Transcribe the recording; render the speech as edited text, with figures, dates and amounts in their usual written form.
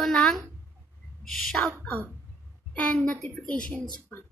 Ng shoutout and notification squad.